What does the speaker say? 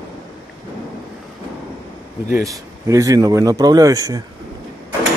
Здесь резиновые направляющие.